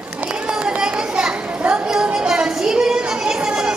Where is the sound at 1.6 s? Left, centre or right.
Right.